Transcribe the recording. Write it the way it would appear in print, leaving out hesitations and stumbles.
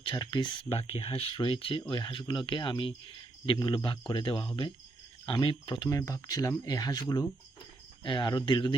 4 piece বাকি হাঁস রয়েছে, ওই হাঁসগুলোকে আমি ডিমগুলো ভাগ করে দেওয়া হবে। আমি প্রথমে ভাবছিলাম এই হাঁসগুলো আরও দীর্ঘদিন।